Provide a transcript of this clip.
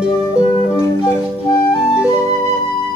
(no speech)